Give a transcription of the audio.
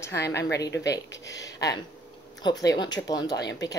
Time I'm ready to bake. Hopefully it won't triple in volume because